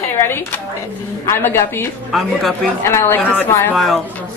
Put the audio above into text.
Okay, ready? I'm a guppy. I'm a guppy. And I like to smile.